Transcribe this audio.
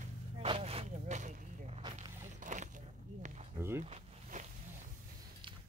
Turns out he's a real big eater. He's constant eater. Is he? Yeah.